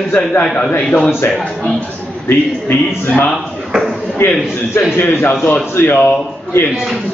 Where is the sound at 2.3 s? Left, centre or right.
Left.